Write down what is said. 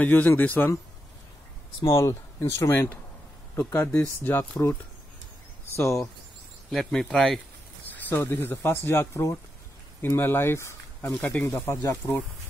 Using this one small instrument to cut this jackfruit. So let me try. So this is the first jackfruit in my life. I'm cutting the first jackfruit.